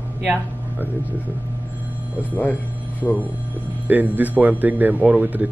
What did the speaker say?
Yeah. I think that's nice. So, in this program, take them all the way to the